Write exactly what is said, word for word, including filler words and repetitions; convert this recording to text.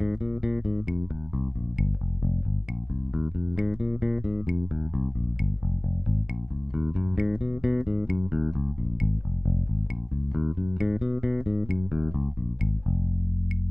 (no speech)